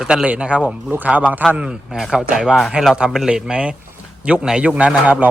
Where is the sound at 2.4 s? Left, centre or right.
Centre.